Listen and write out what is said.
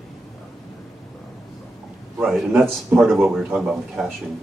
Right, and that's part of what we were talking about with caching.